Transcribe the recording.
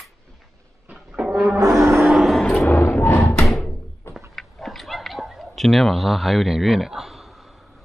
今天晚上还有点月亮。